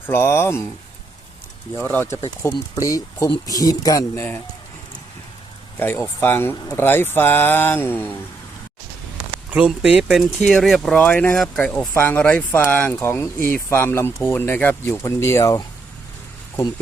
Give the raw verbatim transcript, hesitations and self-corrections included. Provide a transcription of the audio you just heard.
พร้อม เดี๋ยวเราจะไปคุมปลีคุมปีบกันนะฮะ ไก่อบฟางไร้ฟาง คลุมปีเป็นที่เรียบร้อยนะครับ ไก่อบฟางไร้ฟางของอีฟาร์มลำพูนนะครับ อยู่คนเดียว คุม